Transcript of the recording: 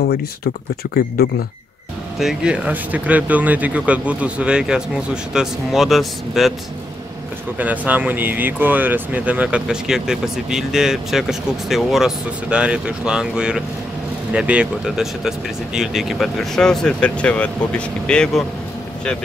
Varysiu tokiu pačiu kaip dugną. Taigi aš tikrai pilnai tikiu, kad būtų suveikęs mūsų šitas modas, bet kažkokia nesąmonė įvyko ir esmė tame, kad kažkiek tai pasipildė ir čia kažkoks tai oras susidarė toj šlangoj ir nebėgo. Tada šitas prisipildė iki pat viršaus ir per čia vat po biškį bėgo. Ir čia.